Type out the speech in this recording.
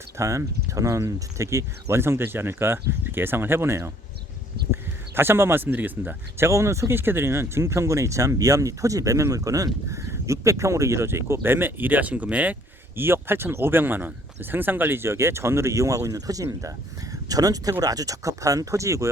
듯한 전원주택이 완성되지 않을까 이렇게 예상을 해보네요. 다시 한번 말씀드리겠습니다. 제가 오늘 소개시켜드리는 증평군에 위치한 미암리 토지 매매 물건은 600평으로 이루어져 있고 매매 의뢰하신 금액 2억 8,500만원, 생산관리지역에 전으로 이용하고 있는 토지입니다. 전원주택으로 아주 적합한 토지이고요.